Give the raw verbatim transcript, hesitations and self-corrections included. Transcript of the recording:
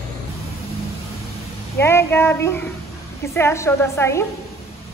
E aí, Gabi? O que você achou do açaí?